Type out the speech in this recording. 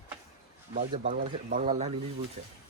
মাল যে বাংলাদেশের বাংলা লাইন ইংলিশ বলছে।